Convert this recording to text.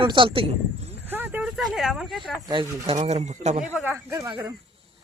चालतं की. हा, तेवढं चालेल, आम्हाला काय त्रास. काय गरमागरम भुट्टा पण. हे बघा, गरमागरम.